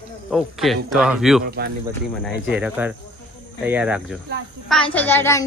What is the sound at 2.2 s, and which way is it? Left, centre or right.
A child's voice, centre.